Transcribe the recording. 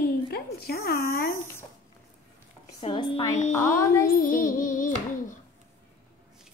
Good job. So let's find all the C's.